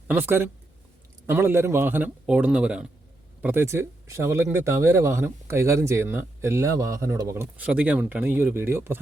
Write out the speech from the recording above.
നമസ്കാരം. നമ്മളെല്ലാവരും വാഹനം ഓടുന്നവരാണ്. പ്രത്യേകിച്ച് ഷവർലെറ്റിന്റെ ടവേര വാഹനം കൈകാര്യം ചെയ്യുന്ന എല്ലാ വാഹന ഉടമകളും ശ്രദ്ധിക്കാൻ വേണ്ടിയിട്ടാണ് ഈ ഒരു വീഡിയോ.